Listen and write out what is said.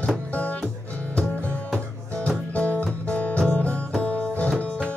(no speech)